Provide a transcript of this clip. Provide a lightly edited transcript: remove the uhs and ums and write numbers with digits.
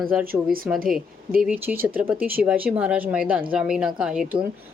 2024मध्ये देवीची छत्रपती शिवाजी महाराज मैदान, जांभळी नाका येथून.